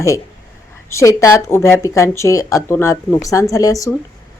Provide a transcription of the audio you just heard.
आहे. शेतात उभ्या पिकांचे अतोनात नुकसान झाले असून.